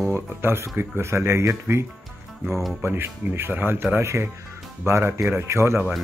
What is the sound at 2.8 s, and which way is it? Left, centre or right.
Speech, right.